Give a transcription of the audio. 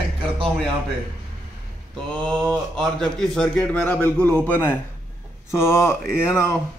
करता हूँ यहाँ पे तो, और जबकि सर्किट मेरा बिल्कुल ओपन है। So you know.